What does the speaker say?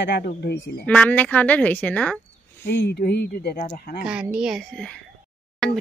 দাদাটোক ধৰিছিলে। মাম নেখাওঁতে ধৰিছে ন? সেইটো দাদা দেখা নাই। কান্দি আছে।